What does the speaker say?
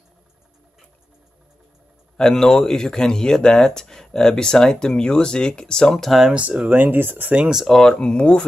I don't know if you can hear that. Beside the music, sometimes when these things are moving,